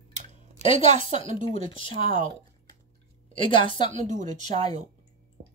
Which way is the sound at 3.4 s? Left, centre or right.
Left.